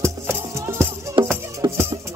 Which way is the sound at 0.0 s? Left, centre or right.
Right.